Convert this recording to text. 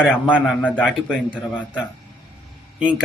అమ్మా నాన్న దాటిపోయిన తర్వాత ఇంకా.